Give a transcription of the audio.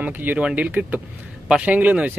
നമുക്ക് ഈ ഒരു വണ്ടിയിൽ കിട്ടും. പക്ഷേങ്കിലെന്ന് വെച്ച്